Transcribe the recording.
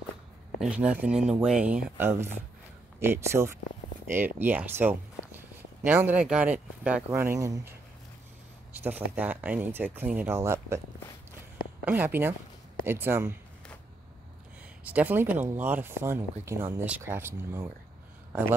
There's nothing in the way of itself. Yeah, so now that I got it back running and stuff like that, I need to clean it all up, but I'm happy now. It's definitely been a lot of fun working on this Craftsman mower. I love